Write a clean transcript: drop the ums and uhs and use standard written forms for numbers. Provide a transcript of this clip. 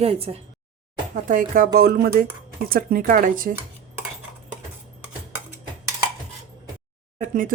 घ्यायचं आहे. आता एका बाउलमध्ये ही चटणी काढायची. चटणी.